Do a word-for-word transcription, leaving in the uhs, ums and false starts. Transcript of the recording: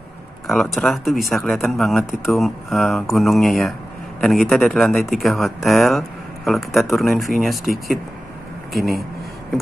Kalau cerah tuh bisa kelihatan banget itu uh, gunungnya ya. Dan kita dari lantai tiga hotel, kalau kita turunin view-nya sedikit gini.